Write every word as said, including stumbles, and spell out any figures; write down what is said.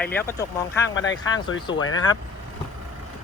เลี้ยวกระจกมองข้างบันไดข้างสวยๆนะครับ